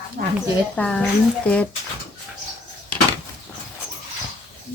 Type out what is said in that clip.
37 37.